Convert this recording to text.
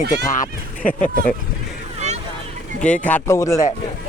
จะขาด เกงขาดตูดแหละ